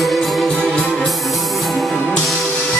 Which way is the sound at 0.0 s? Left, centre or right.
Centre.